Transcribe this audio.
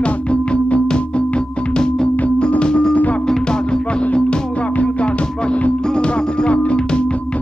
Drop 2,000 flushes, blue, drop 2,000 flushes, blue, drop, drop.